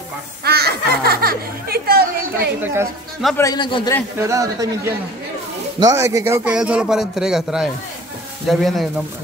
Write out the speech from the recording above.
Ah. Y todo bien creído. No, pero ahí lo encontré, de verdad no te estoy mintiendo. No, es que creo que él solo para entregas trae. Ya viene el nombre.